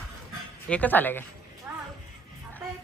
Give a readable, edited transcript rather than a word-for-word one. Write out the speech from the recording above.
एकच आलाय काय?